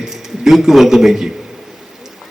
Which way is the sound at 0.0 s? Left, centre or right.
Centre.